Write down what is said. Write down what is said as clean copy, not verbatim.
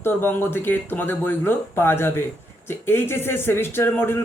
উত্তরবঙ্গ থেকে তোমাদের বইগুলো পাওয়া যাবে। যে HSS semester module.